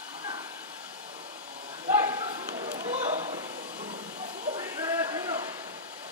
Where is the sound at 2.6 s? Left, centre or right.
Centre.